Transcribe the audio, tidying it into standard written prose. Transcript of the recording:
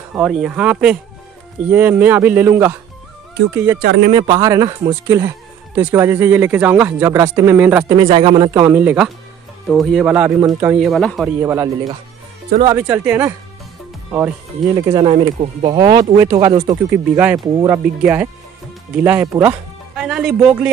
और यहाँ पे ये मैं अभी ले लूँगा क्योंकि ये चढ़ने में पहाड़ है ना, मुश्किल है, तो इसकी वजह से ये लेके जाऊँगा। जब रास्ते में, मेन रास्ते में जाएगा मनत का मम्मी लेगा, तो ये वाला अभी मनत का ये वाला और ये वाला ले लेगा। चलो अभी चलते हैं ना। और ये लेके जाना है मेरे को, बहुत वेट होगा दोस्तों क्योंकि बिगा है, पूरा बिक गया है, गीला है पूरा। फाइनली बोक लिया।